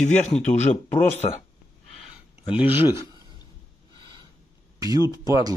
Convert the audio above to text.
Верхний-то уже просто лежит. Пьют, падлы.